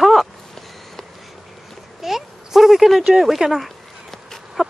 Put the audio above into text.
Hop. Yeah. What are we going to do? We're going to hop.